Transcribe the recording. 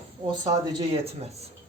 O sadece yetmez.